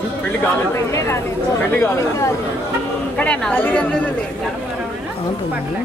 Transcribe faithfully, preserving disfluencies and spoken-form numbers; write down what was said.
పెళ్లి కాలేదు, పెళ్లి కాలేదు. ఇక్కడేనా? తల్లిదండ్రులు లేరు.